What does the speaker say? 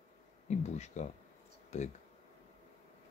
I buźka, pyk.